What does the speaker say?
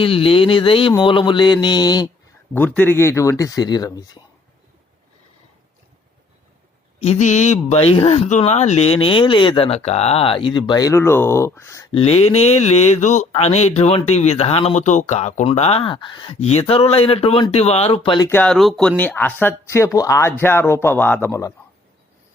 లేనిదై మూలము లేని గుర్తిరిగేటువంటి శరీరం ఇది. ఇది బయలందున లేనే లేదనక, ఇది బయలులో లేనే లేదు అనేటువంటి విధానముతో కాకుండా ఇతరులైనటువంటి వారు పలికారు కొన్ని అసత్యపు ఆధ్యారోపవాదములను.